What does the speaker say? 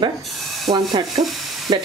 1/3 cup.